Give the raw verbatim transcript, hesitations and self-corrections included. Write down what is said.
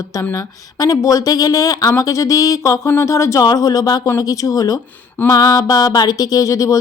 করতাম না। মানে বলতে গেলে আমাকে যদি কখনো ধরো জ্বর হলো বা কোনো কিছু হলো, মা বা বাড়িতে কেউ যদি বল।